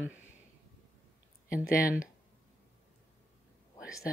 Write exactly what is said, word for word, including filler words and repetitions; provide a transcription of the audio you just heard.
And then, what is that?